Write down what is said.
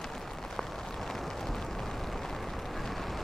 (no speech)